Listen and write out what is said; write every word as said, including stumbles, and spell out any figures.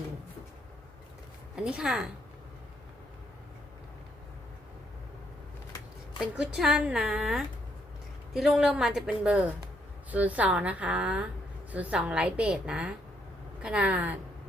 อันนี้ค่ะ เป็น cushion นะ ที่ลุงเลือกมาจะเป็นเบอร์ ศูนย์สอง นะคะ ศูนย์สอง Light Beige นะ ขนาด